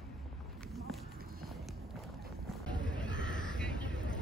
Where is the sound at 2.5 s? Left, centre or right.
Centre.